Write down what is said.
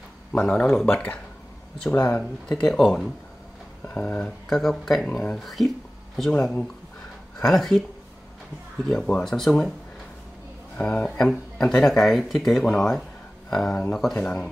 mà nói nó nổi bật cả. Nói chung là thiết kế ổn, các góc cạnh khít, nói chung là khá là khít như kiểu của Samsung ấy. Em thấy là cái thiết kế của nó ấy, nó có thể là.